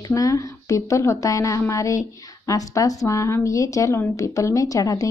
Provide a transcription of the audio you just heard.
देखना पीपल होता है ना हमारे आसपास, वहाँ हम ये जल उन पीपल में चढ़ा देंगे।